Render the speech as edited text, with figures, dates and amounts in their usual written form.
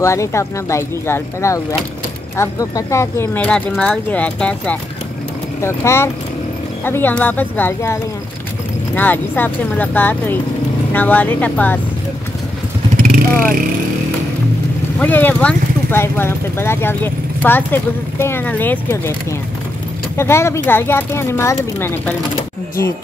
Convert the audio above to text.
वाले तो अपना भाई जी घर पड़ा हुआ है, आपको पता है कि मेरा दिमाग जो है कैसा है। तो खैर अभी हम वापस घर जा रहे हैं, ना हाजी साहब से मुलाकात हुई ना वाले पास। और मुझे ये 125 वालों पे बड़ा जब ये पास से गुजरते हैं ना लेस जो देते हैं। तो खैर अभी घर जाते हैं, नमाज अभी मैंने पढ़नी है जी।